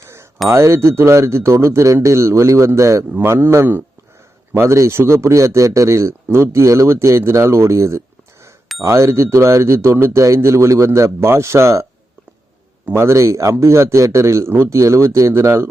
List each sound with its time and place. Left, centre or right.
0.4 s speech: right